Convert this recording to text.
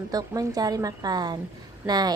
Untuk mencari makan. Nah,